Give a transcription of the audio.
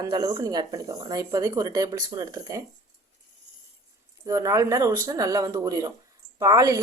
அந்த அளவுக்கு நீங்கள் ஆட் பண்ணிக்கோங்க. நான் இப்போதைக்கு ஒரு டேபிள் ஸ்பூன் எடுத்திருக்கேன். இது ஒரு 4 மணி நேரம் ஊறிச்சுன்னா நல்லா வந்து ஊறிடும். பால்.